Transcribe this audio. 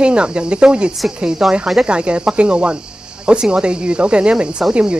希臘人亦都熱切期待下一屆嘅北京奧運。好似我哋遇到嘅呢一名酒店員。